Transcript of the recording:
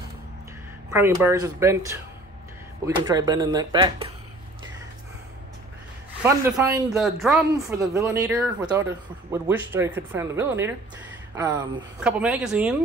Priming bars is bent, but we can try bending that back. Fun to find the drum for the Villainator. Without a, would wish I could find the Villainator. Couple magazines.